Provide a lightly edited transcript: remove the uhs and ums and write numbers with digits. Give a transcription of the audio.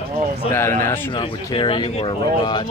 that an astronaut would carry or a robot.